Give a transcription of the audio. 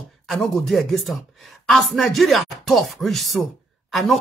I no go there against them. As Nigeria tough reach so, I no.